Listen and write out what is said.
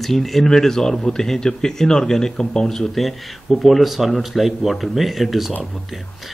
इनमें डिसॉल्व होते हैं, जबकि इनऑर्गेनिक कंपाउंड्स होते हैं वो polar solvents like water में डिसॉल्व होते हैं।